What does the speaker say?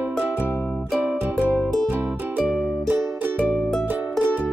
(no speech)